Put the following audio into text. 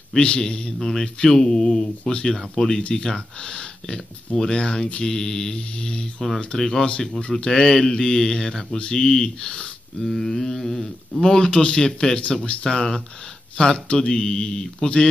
Invece non è più così la politica, oppure anche con altre cose, con Rutelli era così. Molto si è persa questo fatto di poter.